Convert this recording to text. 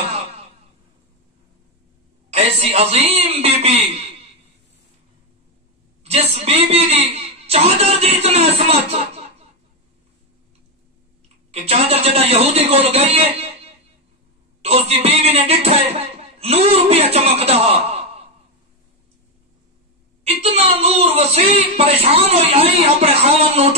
ایسی عظیم بی بی، جس بی بی the چادر دی اتنا عظمت کہ چادر جݙاں یہودی کول ڳئی ہے تو اس دی بیوی نے ݙٹھا ہے، نور پیا چمکدا ہا۔ اتنا نور وسیع، پریشان ہوئی، آئی اپݨے خاوند نوں۔